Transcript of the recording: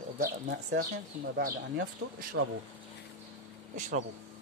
ماء ساخن، ثم بعد أن يفتر اشربوه، اشربوه.